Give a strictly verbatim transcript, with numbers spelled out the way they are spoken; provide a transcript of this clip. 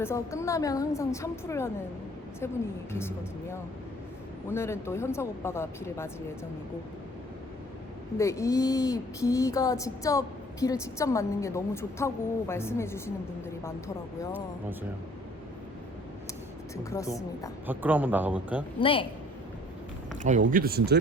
그래서 끝나면 항상 샴푸를 하는 세 분이 계시거든요. 오늘은 또 현석 오빠가 비를 맞을 예정이고. 근데 이 비가 직접 비를 직접 맞는 게 너무 좋다고 말씀해 주시는 분들이 많더라고요. 맞아요. 아무튼 그렇습니다. 밖으로 한번 나가볼까요? 네. 아, 여기도 진짜.